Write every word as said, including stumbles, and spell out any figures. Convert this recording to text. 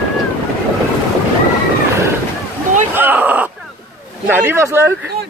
Mooi. Ah. Nou, die was leuk.